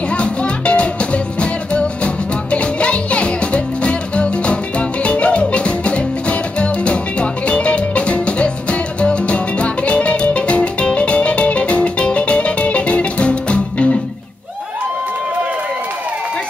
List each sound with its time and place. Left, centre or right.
0.1 s music: left